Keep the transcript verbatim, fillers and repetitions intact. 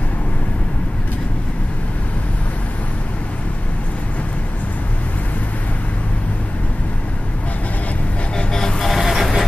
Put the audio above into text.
(no speech)